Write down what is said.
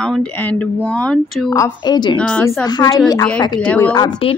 And want to of agents is highly effective. We update.